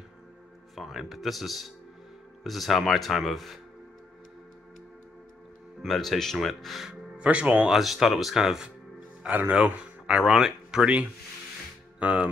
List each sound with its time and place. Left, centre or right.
0.7 s speech: centre
5.8 s speech: centre
7.2 s speech: centre
7.7 s speech: centre
9.2 s speech: right
12.0 s speech: centre